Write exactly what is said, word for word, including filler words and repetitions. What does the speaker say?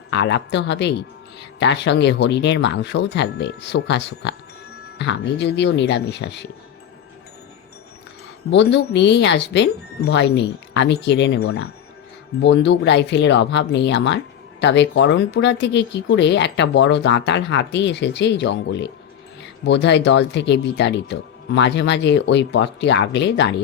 আলাপ তো হবেই, তার সঙ্গে হরিণের মাংসও থাকবে, সুখা সুখা। আমি যদিও নিরামিষাশী। বন্দুক নিয়েই আসবেন, ভয় নেই, আমি কেড়ে নেব না। বন্দুক রাইফেলের অভাব নেই আমার। তবে করণপুরা থেকে কি করে একটা বড় দাঁতাল হাতি এসেছে এই জঙ্গলে, বোধহয় দল থেকে বিতাড়িত। মাঝে মাঝে ওই পথটি আগলে দাঁড়িয়ে।